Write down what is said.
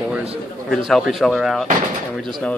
Boys. We just help each other out, and we just know.